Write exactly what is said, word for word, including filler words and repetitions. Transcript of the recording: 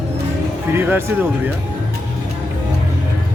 Free verse de olur ya.